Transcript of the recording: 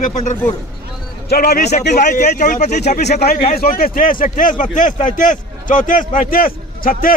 पंढरपूर. चल 20, 21, 22, 23, 24, 25, 26, 27, 28, 29, 30, 31, 32, 33, 34, 35, 36.